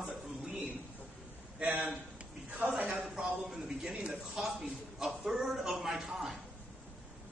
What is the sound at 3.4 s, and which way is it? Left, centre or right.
A man's voice, centre.